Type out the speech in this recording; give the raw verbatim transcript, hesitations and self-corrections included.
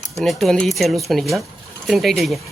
Net வந்து ஈஸியாக loose பண்ணிக்கலாம். திரும்ப டைட் வைங்க.